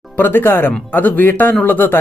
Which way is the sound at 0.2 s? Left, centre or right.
Left.